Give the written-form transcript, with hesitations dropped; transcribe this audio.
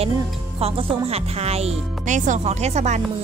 ของกระทรวงมหาดไทย ในส่วนของเทศบาลเมือง